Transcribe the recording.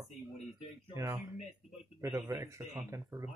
You know, bit of extra content for them.